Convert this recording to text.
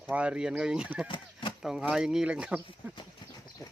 ควายเรียนก็อย่างนี้ ต้องหาอย่างนี้แหละครับ